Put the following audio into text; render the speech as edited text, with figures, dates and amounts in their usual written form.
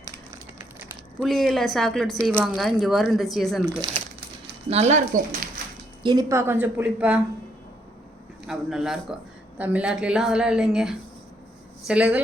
புளியில் chocolate செய்வாங்க. இங்கே வரும் இந்த சீசனுக்கு நல்லாயிருக்கும். இனிப்பாக கொஞ்சம் புளிப்பாக அப்படி நல்லாயிருக்கும். தமிழ்நாட்டிலலாம் அதெல்லாம் இல்லைங்க. சில இதில்.